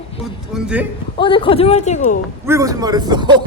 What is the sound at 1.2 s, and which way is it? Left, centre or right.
A woman's voice, centre.